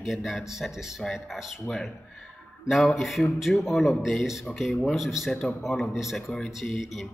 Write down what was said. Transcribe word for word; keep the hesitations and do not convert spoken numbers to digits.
Get that satisfied as well. Now, if you do all of this, okay, once you've set up all of this security in